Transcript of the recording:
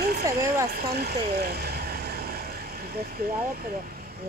Se ve bastante descuidado, pero